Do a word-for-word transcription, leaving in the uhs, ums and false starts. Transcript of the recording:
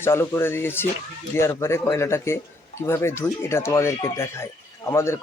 চালু করে দিয়েছি। দেওয়ার পরে কয়লাটাকে কিভাবে ধুই এটা তোমাদেরকে দেখায়। আমাদের।